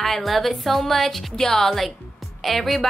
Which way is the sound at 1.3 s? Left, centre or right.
Centre.